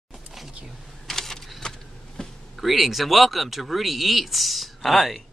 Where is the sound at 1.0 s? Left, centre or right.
Centre.